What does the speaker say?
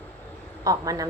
ออกมานำ